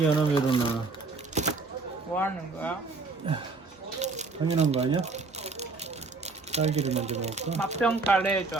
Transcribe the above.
연어 메로나. 뭐 하는 거야? 당연한 거 아니야? 딸기를 먼저 먹을까? 맛평가를 해줘.